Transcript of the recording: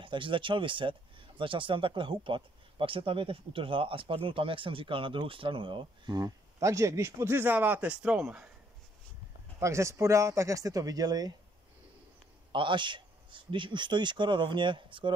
Takže začal viset, začal se tam takhle houpat, pak se ta větev utrhla a spadnul tam, jak jsem říkal, na druhou stranu, jo. Takže když podřezáváte strom, tak ze spoda, tak jak jste to viděli, a až když už stojí skoro rovně, skoro.